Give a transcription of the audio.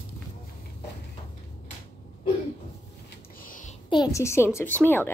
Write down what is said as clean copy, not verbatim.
That's his sense of smell.